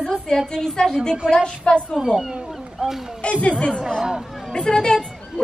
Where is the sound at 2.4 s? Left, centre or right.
Centre.